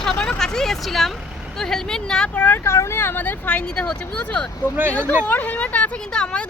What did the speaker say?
সামান্য কাছেই এসেছিলাম, তো হেলমেট না পরার কারণে আমাদের ফাইন দিতে হচ্ছে, বুঝেছো? তোমরা যেহেতু ওর হেলমেট আছে, কিন্তু আমাদের।